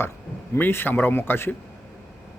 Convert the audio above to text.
मी Shamrao Mokashi.